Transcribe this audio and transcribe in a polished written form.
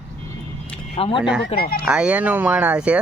આ મોટો બકરો. આ એનો માણસ છે.